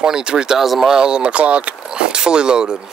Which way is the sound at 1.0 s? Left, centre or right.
Right.